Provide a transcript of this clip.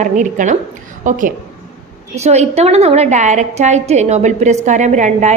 അറിഞ്ഞിരിക്കണം. Okay, so ഇത്തവണ നമ്മൾ ഡയറക്റ്റായിട്ട് നോബൽ പുരസ്കാരം.